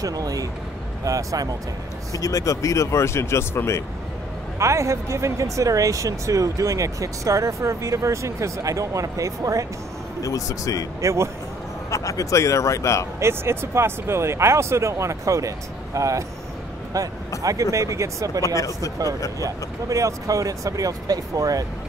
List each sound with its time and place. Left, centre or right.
0.0 s speech: right
2.1 s speech: left
4.6 s speech: right
10.2 s speech: left
11.0 s speech: right
11.9 s speech: left
13.2 s speech: right
17.4 s speech: right
18.4 s speech: left
19.4 s speech: right